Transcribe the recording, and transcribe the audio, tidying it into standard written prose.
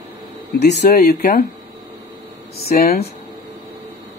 This way you can change.